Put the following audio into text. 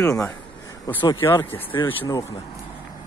Высокие арки, стрелочные окна.